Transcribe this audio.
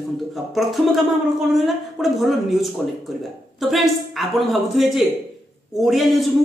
ଦେଖନ୍ତୁ, ପ୍ରଥମ କାମ ଆମର କ'ଣ ରହିଲା? ଗୋଟେ ଭଲ ନ୍ୟୁଜ୍ କଲେକ୍ଟ କରିବା। ତ ଫ୍ରେଣ୍ଡସ୍, ଆପଣ ଭାବୁଥିବେ ଯେ ଓଡ଼ିଆ ନ୍ୟୁଜ୍ ମୁଁ।